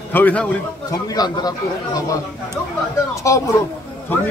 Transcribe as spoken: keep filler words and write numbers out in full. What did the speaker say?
더 이상 우리 정리가 안 돼갖고 봐봐. 처음으로 정리.